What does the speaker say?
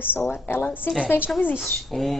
Pessoa, ela simplesmente não existe.